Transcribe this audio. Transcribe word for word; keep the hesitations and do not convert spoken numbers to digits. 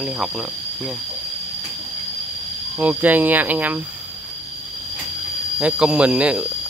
Đi học nữa nha. Ok nha anh em. Thế công mình ấy.